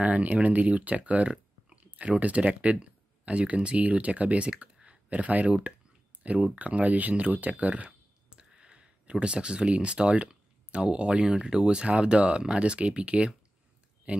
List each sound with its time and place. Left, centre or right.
0.0 s speech: right